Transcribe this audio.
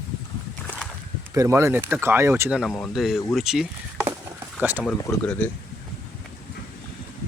பெரும்பாலும் நெத்தை காய வச்சு தான் நம்ம வந்து உரித்து கஸ்டமருக்கு கொடுக்குறது.